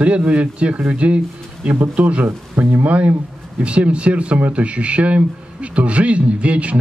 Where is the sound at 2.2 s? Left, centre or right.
Right.